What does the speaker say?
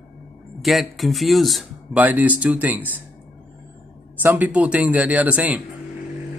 Get confused by these two things. Some people think that they are the same.